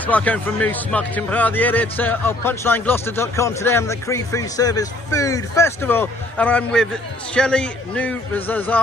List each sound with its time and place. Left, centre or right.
0.0 s speech: centre